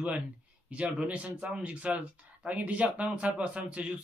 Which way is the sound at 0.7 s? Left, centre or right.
Right.